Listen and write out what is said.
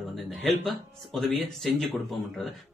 வந்து இந்த ஹெல்ப்பை உதவியை செஞ்சு கொடுப்போம்ன்றதை.